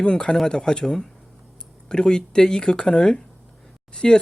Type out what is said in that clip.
미분 가능하다고 하죠. 그리고 이때 이 극한을 C에서